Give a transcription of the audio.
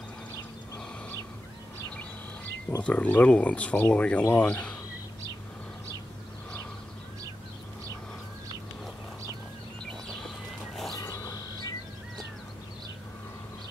With our little ones following along.